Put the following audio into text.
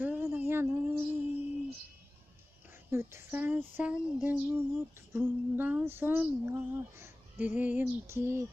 Yanım. Lütfen sen de unut bundan sonra. Dileyim ki.